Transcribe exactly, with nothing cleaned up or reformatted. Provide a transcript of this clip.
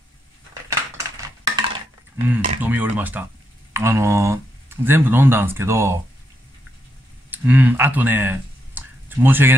うん、飲み終わりました。あのー、全部飲んだんですけど、うん、あとね、申し訳ない。